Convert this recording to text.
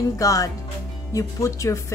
In God, you put your faith.